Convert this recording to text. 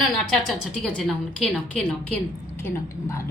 আচ্ছা আচ্ছা আচ্ছা, ঠিক আছে, নাও, খেয়ে নাও, খেয়ে নাও, খেয়ে নাও, খেয়ে নাও, ভালো।